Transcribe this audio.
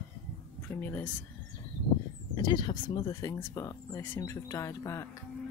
Primulas. I did have some other things, but they seem to have died back.